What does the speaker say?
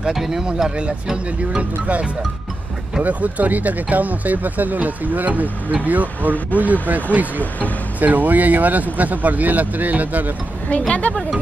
Acá tenemos la relación del libro en tu casa. Lo ves justo ahorita que estábamos ahí pasando, la señora me dio Orgullo y Prejuicio. Se lo voy a llevar a su casa a partir de las 3 de la tarde. Me encanta porque